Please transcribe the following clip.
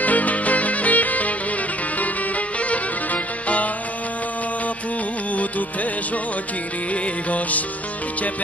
Απ' του παίζω κυνήγος και.